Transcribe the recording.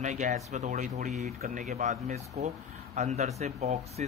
मैं गैस पे थोड़ी थोड़ी हीट करने के बाद में इसको अंदर से बॉक्सेस।